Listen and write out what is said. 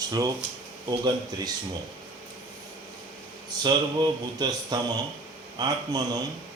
શ્લોક 29મો. સર્વભૂતસ્થમ આત્મનમ.